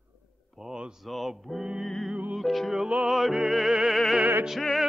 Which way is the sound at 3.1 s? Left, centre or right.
Centre.